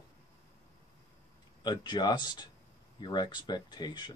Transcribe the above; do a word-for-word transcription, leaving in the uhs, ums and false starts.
Adjust your expectations.